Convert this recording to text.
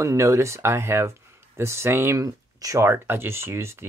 Notice I have the same chart. I just used the